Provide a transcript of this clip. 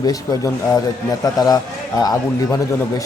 বেশ কয়েকজন নেতা তারা আগুন নিভানোর জন্য বেশ।